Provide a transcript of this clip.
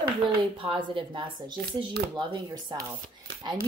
A really positive message. This is you loving yourself, and you.